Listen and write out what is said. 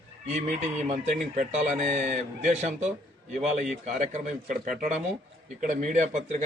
ఈ మీటింగ్ ఈ month ending పెట్టాలనే ఉద్దేశంతో ఇవాళ ఈ కార్యక్రమం ఇక్కడ పెట్టడము, ఇక్కడ మీడియా పత్రిక.